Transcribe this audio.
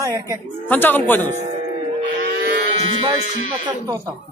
Эркек. Канча кылып койдуңуз? 23, 24 деп атам.